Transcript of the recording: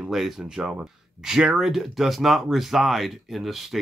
Ladies and gentlemen, Jared does not reside in the state.